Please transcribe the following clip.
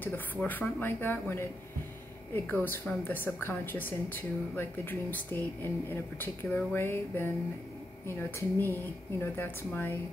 To the forefront like that, when it goes from the subconscious into like the dream state in a particular way, then, to me, that's my